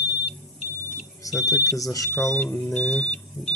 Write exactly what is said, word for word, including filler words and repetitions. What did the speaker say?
Все-таки зашкал не.